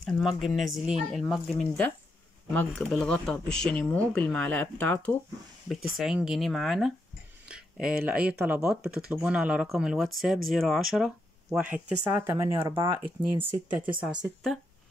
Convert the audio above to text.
المج منزلين المج من ده، مج بالغطا بالشنيمو بالمعلقة بتاعته ب90 جنيه معانا. لأي طلبات بتطلبونا على رقم الواتساب 010 19842696.